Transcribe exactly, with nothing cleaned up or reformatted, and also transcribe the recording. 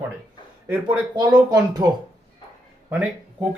করে। এরপরে কলকণ্ঠ, মানে।